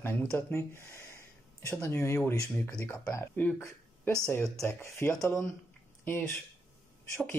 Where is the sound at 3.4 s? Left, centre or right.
Left.